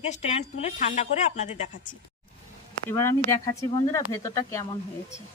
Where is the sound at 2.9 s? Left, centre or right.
Centre.